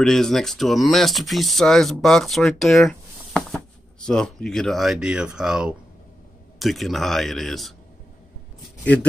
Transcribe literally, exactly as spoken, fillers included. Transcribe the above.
It is next to a masterpiece size box right there. So you get an idea of how thick and high it is. It